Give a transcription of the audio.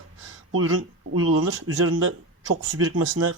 Bu ürün uygulanır. Üzerinde çok su birikmesine